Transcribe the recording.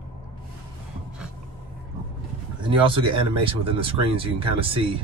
And you also get animation within the screen, so you can kind of see.